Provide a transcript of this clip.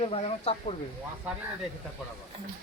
চাপ পড়বে।